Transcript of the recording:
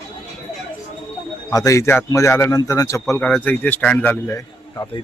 आता इथे आतमध्ये आल्यानंतर ना चप्पल काढायचं इथे स्टँड झालेलं आहे. तर आता.